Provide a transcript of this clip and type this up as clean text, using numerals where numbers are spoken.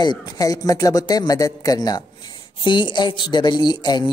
Help, help मतलब होता है मदद करना। CHEENUP।